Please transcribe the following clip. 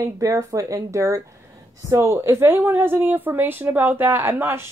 Barefoot in dirt. So if anyone has any information about that, I'm not